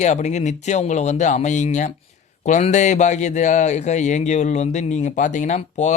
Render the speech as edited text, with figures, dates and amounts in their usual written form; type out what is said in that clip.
அப்படிங்கிற நிச்சயம் உங்களை வந்து அமையுங்க. குழந்தை பாக்கியத்தாக ஏங்கியவர்கள் வந்து நீங்கள் பார்த்தீங்கன்னா போக.